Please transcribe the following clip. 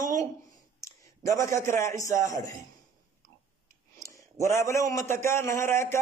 Gabakak raaqisaah axce. Waraabale ummataka naharaka.